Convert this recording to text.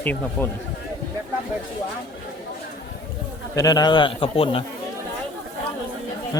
ชิมข้าวปุ้น เป็นได้นะเอ้ยข้าวปุ้นนะ